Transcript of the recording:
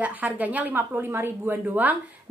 Harganya 55 ribuan doang.